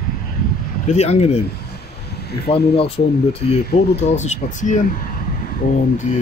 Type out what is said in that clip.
Richtig angenehm. Ich war nun auch schon mit hier Bodo draußen spazieren und die